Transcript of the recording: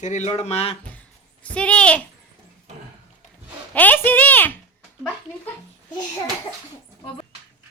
ಸರಿ, ಇಲ್ಲಿ ನೋಡಮ್ಮ. ಸಿರಿ, ಏ ಸಿರಿ, ಬಾ ನಿಂತ್ಕೊ.